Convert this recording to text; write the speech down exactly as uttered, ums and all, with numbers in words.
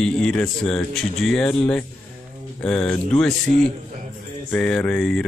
I R E S C G I L, eh, due sì per i